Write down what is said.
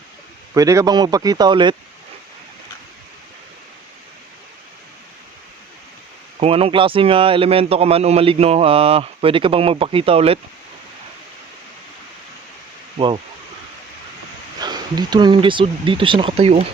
Pwede ka bang magpakita ulit? Kung anong klaseng elemento ka man o maligno, pwede ka bang magpakita ulit? Wow. Dito lang yun guys, oh, dito siya nakatayo oh.